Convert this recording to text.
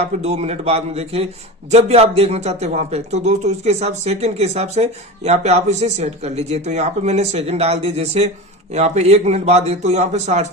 फिर 2 मिनट बाद में देखे, जब भी आप देखना चाहते हैं वहां पे। तो दोस्तों उसके हिसाब सेकंड के हिसाब से यहाँ पे आप इसे सेट कर लीजिए। तो यहाँ पे मैंने सेकंड डाल दिया, जैसे यहाँ पे 1 मिनट बाद तो यहाँ पे 60।